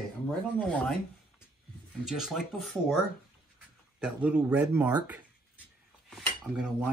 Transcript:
I'm right on the line, and just like before, that little red mark, I'm going to line